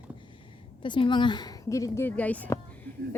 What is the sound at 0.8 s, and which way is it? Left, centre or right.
Speech, centre.